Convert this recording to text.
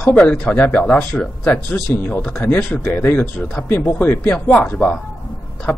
后边这个条件表达式在执行以后，它肯定是给的一个值，它并不会变化，是吧？它。